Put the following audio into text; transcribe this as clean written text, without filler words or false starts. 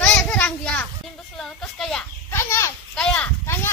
Kaya khe rang diya. Nini bwsla no kaya. Kaya. Kaya. Kaya.